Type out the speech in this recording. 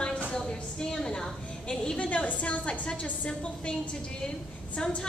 To build their stamina. And even though it sounds like such a simple thing to do, sometimes